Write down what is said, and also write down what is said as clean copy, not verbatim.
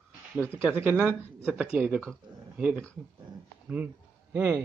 मेरे से कैसे खेलना है? इसे तकिया, ये देखो, ये देखो।